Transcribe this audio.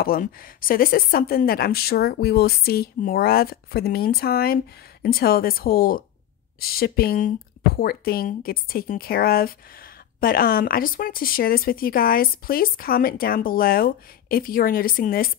So this is something that I'm sure we will see more of for the meantime until this whole shipping port thing gets taken care of. But I just wanted to share this with you guys. Please comment down below if you are noticing this.